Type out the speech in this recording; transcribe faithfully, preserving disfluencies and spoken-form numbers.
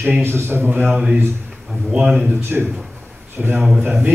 Change the submodalities of one into two. So now what that means.